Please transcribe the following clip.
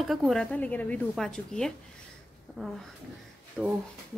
हल्का कोहरा था लेकिन अभी धूप आ चुकी है। तो।